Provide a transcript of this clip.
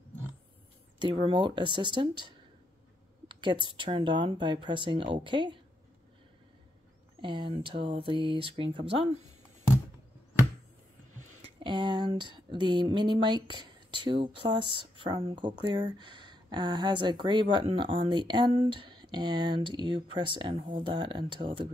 The remote assistant gets turned on by pressing OK until the screen comes on. And the MiniMic 2 Plus from Cochlear has a gray button on the end, and you press and hold that until the